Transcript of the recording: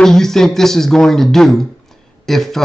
Do you think this is going to do if